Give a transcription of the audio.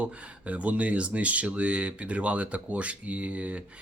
Вони знищили, підривали також і.